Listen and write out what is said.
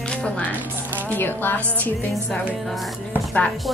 For Lance, the last two things that we got. Back.